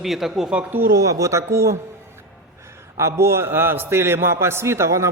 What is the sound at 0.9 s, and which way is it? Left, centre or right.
Speech, right.